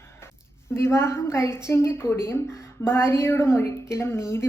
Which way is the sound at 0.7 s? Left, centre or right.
Left.